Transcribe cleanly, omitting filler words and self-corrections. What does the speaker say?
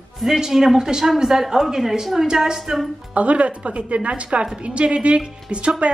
Sizler için yine muhteşem güzel Our Generation oyuncağı açtım. Ahır ve atı paketlerinden çıkartıp inceledik. Biz çok beğendik.